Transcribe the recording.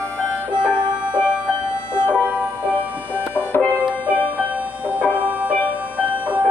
(no speech)